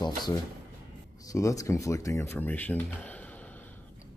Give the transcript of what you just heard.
Officer. So that's conflicting information.